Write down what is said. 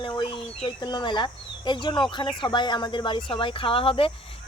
ওই চৈতন্য মেলা, এর জন্য ওখানে সবাই আমাদের বাড়ির সবাই খাওয়া হবে।